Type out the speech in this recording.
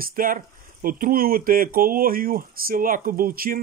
Дністер, отруювати екологію села Кобилчин.